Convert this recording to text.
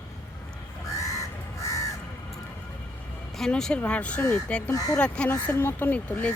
থ্যানোসের version এটা, একদম পুরা থ্যানোসের মতনই তো।